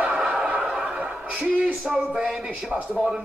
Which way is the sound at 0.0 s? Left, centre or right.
Centre.